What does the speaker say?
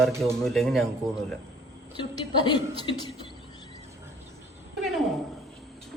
ഒന്നുമില്ലെങ്കിൽ ഞങ്ങൾക്കും ഒന്നുമില്ല. ചുട്ടിപ്പറയും. വേണമോ?